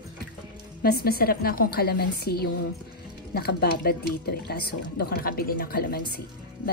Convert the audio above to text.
Mas masarap nga kung kalamansi yung nakababad dito eh. Kaso, doon ko nakabili ng kalamansi.